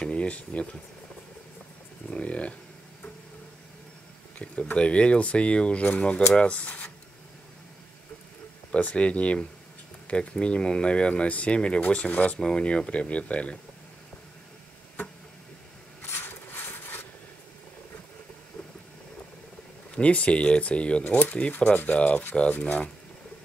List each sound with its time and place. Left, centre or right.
0.0 s speech: left
2.0 s speech: left
4.7 s speech: left
8.7 s speech: left
12.4 s speech: centre
16.1 s a sound: left
20.0 s speech: left